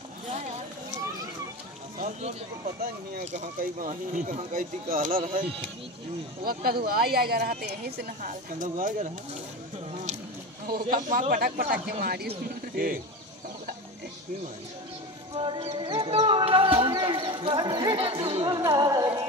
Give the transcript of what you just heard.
असल तो पता ही नहीं है कहाँ कहीं बाही है, कहाँ कहीं टिकालर है। वो कदुआ आएगा रहते यहीं से नहा। कदुआ आएगा रहा। वो पटक पटक के मारी। के मारी?